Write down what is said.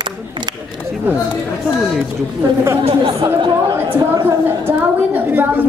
From the country of Singapore, let's welcome Darwin Ram.